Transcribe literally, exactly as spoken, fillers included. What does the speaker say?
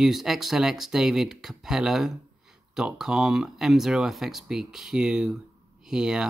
Used X L X David Capello dot com, M zero F X B Q here.